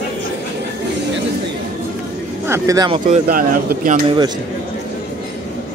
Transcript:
А, підемо туди далі, аж до п'яної вишні.